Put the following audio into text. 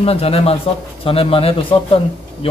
년 전에만 해도 썼던.